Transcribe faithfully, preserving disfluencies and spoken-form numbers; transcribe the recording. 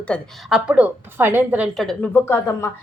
అప్పుడు ఫణేంద్ర అంటాడు, నువ్వు కాదమ్మా.